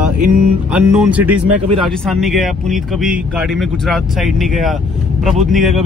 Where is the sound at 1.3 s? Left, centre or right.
Right.